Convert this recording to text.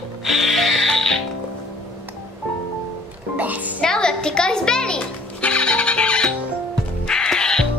Best. Now we'll tickle his belly.